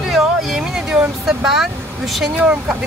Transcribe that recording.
Yemin ediyorum size ben üşeniyorum.